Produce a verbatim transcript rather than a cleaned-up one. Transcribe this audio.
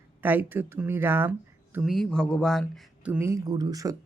তাই তো তুমি রাম, তুমিই ভগবান, তুমিই গুরু সত্য।